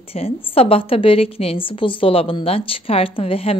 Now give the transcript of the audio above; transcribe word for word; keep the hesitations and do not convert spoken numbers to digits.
Sabah da böreklerinizi buzdolabından çıkartın ve hemen